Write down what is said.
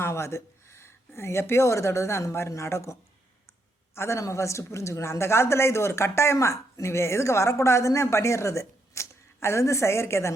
ஆகாது. எப்பயோ ஒரு தடவை தான் அந்த மாதிரி நடக்கும். அதை நம்ம ஃபஸ்ட்டு புரிஞ்சுக்கணும். அந்த காலத்தில் இது ஒரு கட்டாயமாக நீ எதுக்கு வரக்கூடாதுன்னு பண்ணிடுறது, அது வந்து செயற்கை தான்.